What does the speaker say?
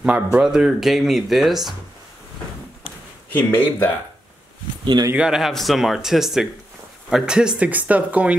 My brother gave me this. He made that. You know, you gotta have some artistic stuff going